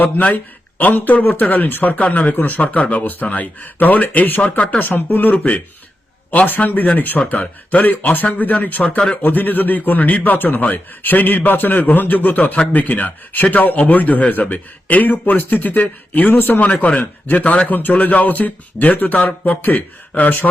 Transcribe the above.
নাই, অন্তর্বর্তীকালীন সরকার নামে কোনো সরকার ব্যবস্থা নাই। তাহলে এই সরকারটা সম্পূর্ণরূপে অসাংবিধানিক সরকার। তাহলে এই অসাংবিধানিক সরকারের অধীনে যদি কোনো নির্বাচন হয়, সেই নির্বাচনের গ্রহণযোগ্যতা থাকবে কিনা, সেটাও অবৈধ হয়ে যাবে। এইরূপ পরিস্থিতিতে ইউনূসও মনে করেন যে তার এখন চলে যাওয়া উচিত, যেহেতু তার পক্ষে।